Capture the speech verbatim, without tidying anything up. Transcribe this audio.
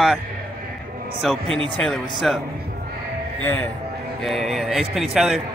So Penny Taylor, what's up? Yeah, yeah, yeah, yeah. Hey, it's Penny Taylor.